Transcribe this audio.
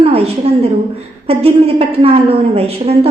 వైశ్యులందరూ 18 పట్టణాల్లోని వైశ్యులంతా.